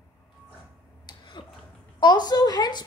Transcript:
Also,